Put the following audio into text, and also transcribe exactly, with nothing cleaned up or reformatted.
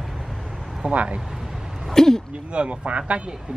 Không phải. Những người mà phá cách ấy, thì.